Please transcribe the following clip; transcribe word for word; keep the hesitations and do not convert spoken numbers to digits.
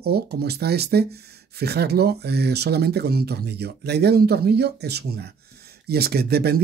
O, como está este, fijarlo eh, solamente con un tornillo. La idea de un tornillo es una, y es que dependiendo